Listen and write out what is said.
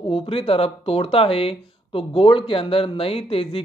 ऊपरी तरफ तोड़ता है तो गोल्ड के अंदर नई तेजी।